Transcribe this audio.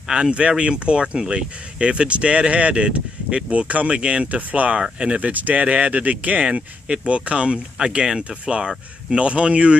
And very importantly, if it's deadheaded, it will come again to flower. And if it's deadheaded again, it will come again to flower. Not unusual.